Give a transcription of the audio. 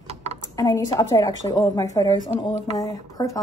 And I need to update actually all of my photos on all of my profiles.